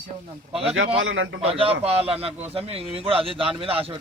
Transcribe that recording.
ప్రజాపాలన అంటున్నారు కదా. ప్రజాపాలన కోసం మేము కూడా అదే దాని మీద ఆశ.